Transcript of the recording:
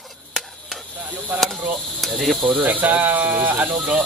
Sa ano parang bro? Take a photo. Like sa ano bro?